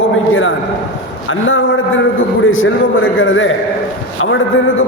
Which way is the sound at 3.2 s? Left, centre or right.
Left.